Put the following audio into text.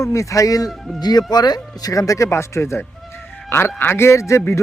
Missile গিয়ে পরে সেখান থেকে বাস্ট হয়ে যায়। আর আগের যে ভিডিও।